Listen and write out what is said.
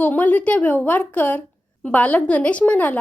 कोमलरित्या व्यवहार कर. बालक गणेश म्हणाला.